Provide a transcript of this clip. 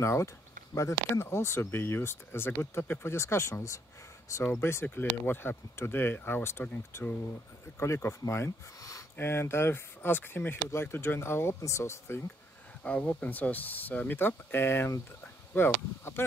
Out, but it can also be used as a good topic for discussions. So basically what happened today, I was talking to a colleague of mine and I've asked him if he would like to join our open source thing, our open source meetup, and well,